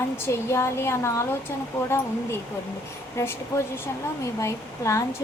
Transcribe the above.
చెయ్యాలి అన్న ఆలోచన కూడా ఉంది. కొన్ని రెస్ట్ పొజిషన్లో మీ వైపు ప్లాన్.